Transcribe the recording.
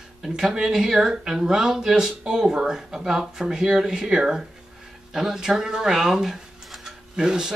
And come in here and round this over about from here to here, and I turn it around, do the